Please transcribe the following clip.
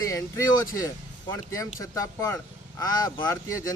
એન્ટ્રીઓ છે, પણ તેમ છતાં પણ આ ભારતીય જનતા.